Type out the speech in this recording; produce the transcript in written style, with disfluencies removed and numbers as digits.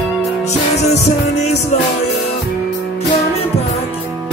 Jesus and his lawyer coming back.